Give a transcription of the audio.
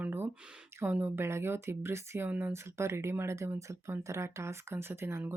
ಅವನು ಬೆಳಗ್ಗೆ ಹೊತ್ತು ಎಬ್ಬಿಸಿ ಅವನ್ನ ಒಂದು ಸ್ವಲ್ಪ ರೆಡಿ ಮಾಡೋದೇ ಒಂದು ಸ್ವಲ್ಪ ಒಂಥರ ಟಾಸ್ಕ್ ಅನಿಸುತ್ತೆ ನನಗೂ.